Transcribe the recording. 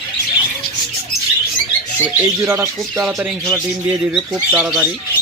তো এই জোড়াটা খুব তাড়াতাড়ি ইনশাল্লাহ ডিম দিয়ে দিবে, খুব তাড়াতাড়ি।